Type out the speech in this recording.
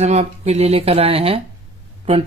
हम आपके लिए लेकर आए हैं।